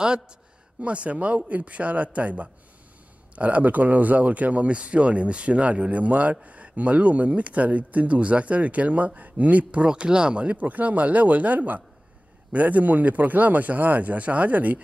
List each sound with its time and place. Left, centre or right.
0.7 s speech: right
9.8 s speech: right